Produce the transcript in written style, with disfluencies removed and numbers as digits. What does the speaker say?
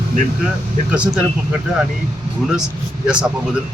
नेमकं हे कसं त्याने पकडलं आणि घोणस या सापाबद्दल?